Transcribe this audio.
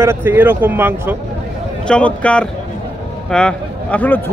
বেড়াচ্ছে এরকম মাংস, চমৎকার। আসলে।